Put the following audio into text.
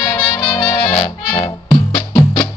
(no speech)